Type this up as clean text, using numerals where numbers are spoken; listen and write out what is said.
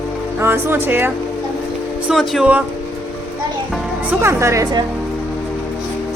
હા, શું છે? શું થયું? શું કામ કરે છે?